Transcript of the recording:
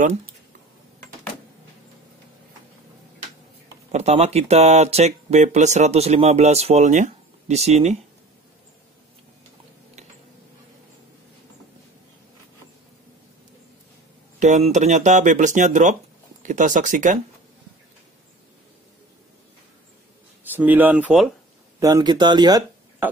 Pertama kita cek B plus 115 voltnya di sini. Dan ternyata B plusnya drop. Kita saksikan 9 volt. Dan kita lihat.